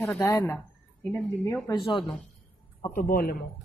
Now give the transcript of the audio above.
1941. Είναι μνημείο πεζόντων από τον πόλεμο.